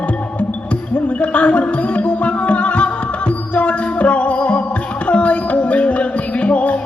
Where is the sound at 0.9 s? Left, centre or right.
Left.